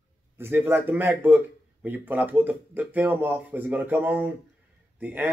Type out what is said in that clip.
Let's see if it's like the MacBook. When I pull the film off, is it gonna come on? The